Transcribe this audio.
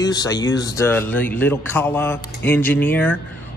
I used the little Kala Engineer.